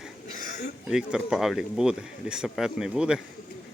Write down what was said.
Віктор Павлік буде, лісапетний буде.